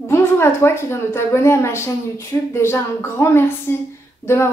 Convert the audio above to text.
Bonjour à toi qui viens de t'abonner à ma chaîne YouTube. Déjà un grand merci de m'avoir